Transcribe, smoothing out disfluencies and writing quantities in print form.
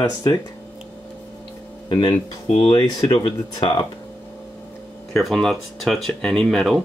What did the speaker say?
Plastic, and then place it over the top. Careful not to touch any metal.